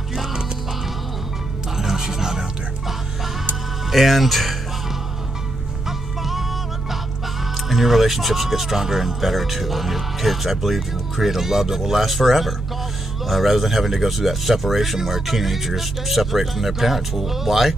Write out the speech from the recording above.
No, she's not out there. And your relationships will get stronger and better too. And your kids, I believe, will create a love that will last forever. Rather than having to go through that separation where teenagers separate from their parents. Well, why?